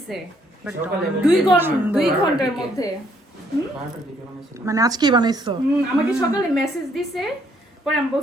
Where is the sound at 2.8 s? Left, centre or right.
Centre.